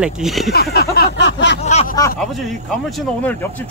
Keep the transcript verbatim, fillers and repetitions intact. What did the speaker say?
래끼. 아버지, 이 가물치는 오늘 옆집.